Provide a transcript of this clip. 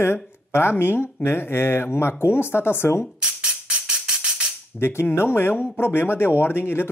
Para mim, né, é uma constatação de que não é um problema de ordem eletrônica.